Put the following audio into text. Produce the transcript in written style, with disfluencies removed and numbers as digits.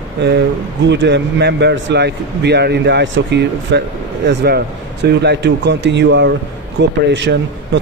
good members like we are in the ice hockey as well. So we would like to continue our cooperation, not